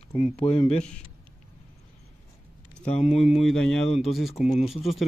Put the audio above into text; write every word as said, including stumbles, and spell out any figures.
Como pueden ver, estaba muy muy dañado. Entonces, como nosotros tenemos